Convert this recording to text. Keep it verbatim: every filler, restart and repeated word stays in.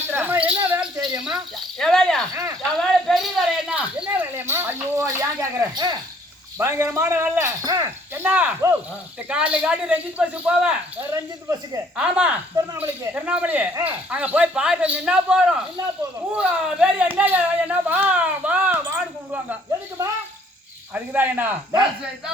அம்மா, என்ன வேலை செய்யறியம்மா? என் வேலையா? என் வேலை பெரிய வேலை என்ன? என்ன வேலையம்மா? ஐயோ, அது ஏன் கேக்குற? ஆ, பயங்கரமான வேலை. ஆ. என்ன? ஓ. இந்த காலைல காட்டி ரஞ்சித் பஸ் போவேன். ரஞ்சித் பஸ்ஸுக்கு? ஆமா. திருவண்ணாமலைக்கு. திருவண்ணாமலை. ஆ. அங்க போய் பார்த்து நின்னா போறோம். என்ன போதும்? பூரா பேர் என்ன என்ன வா வா வான்னு கூப்பிடுவாங்க. எதுக்குமா? அதுக்குதான் என்ன?